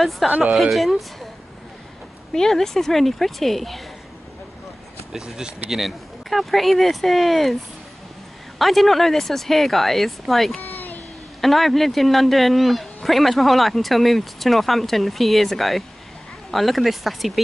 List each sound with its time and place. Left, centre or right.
0.0 s speech: centre
2.3 s speech: centre
5.1 s speech: centre
8.5 s speech: centre